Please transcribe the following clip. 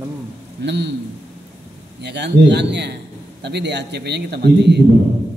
6. Ya kan? LAN-nya. Tapi DHCP-nya kita matiin.